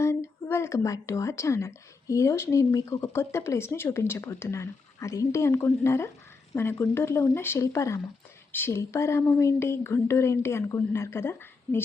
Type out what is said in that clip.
Welcome back to our channel. ఈరోజు నేను మీకు ఒక కొత్త ప్లేస్ని చూపించబోతున్నాను. అదేంటి అనుకుంటున్నారా? మన గుంటూరులో ఉన్న శిల్పారామం. శిల్పారామం ఏంటి, గుంటూరు ఏంటి అనుకుంటున్నారు కదా?